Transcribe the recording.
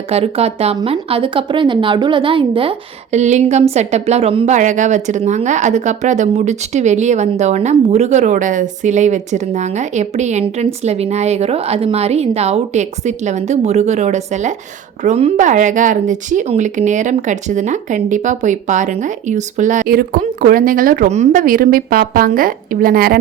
கருக்காத்த அம்மன். அதுக்கப்புறம் இந்த நடுவில் தான் இந்த லிங்கம் செட்டப்லாம் ரொம்ப அழகாக வச்சுருந்தாங்க. அதுக்கப்புறம் அதை முடிச்சுட்டு வெளியே வந்தோடனே முருகரோட சிலை வச்சுருந்தாங்க. எப்படி என்ட்ரன்ஸில் விநாயகரோ அது மாதிரி இந்த அவுட் எக்ஸிட்டில் வந்து முருகரோட சிலை ரொம்ப அழகாக இருந்துச்சு. உங்களுக்கு நேரம் கிடச்சிதுன்னா கண்டிப்பாக போய் பாருங்கள், யூஸ்ஃபுல்லாக இருக்கும். குழந்தைங்களும் ரொம்ப விரும்பி பார்ப்பாங்க. இவ்வளோ நேரம்.